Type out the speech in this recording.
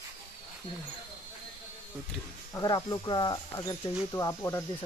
अगर आप लोग का अगर चाहिए तो आप ऑर्डर दे सकते।